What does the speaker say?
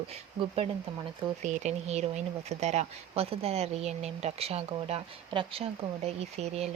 Guppedantha Manasu serial heroine Vasudhara. Vasudhara real name Raksha Gowda. Raksha Gowda ఈ serial.